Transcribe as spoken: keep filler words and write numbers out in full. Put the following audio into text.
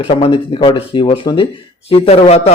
సంబంధించింది కాబట్టి సి వస్తుంది. సి తర్వాత.